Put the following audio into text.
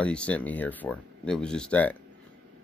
He sent me here for. It was just that.